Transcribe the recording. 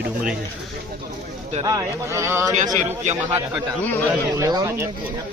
ડુંગળી છે. 86 રૂપિયામાં હાથ કટા.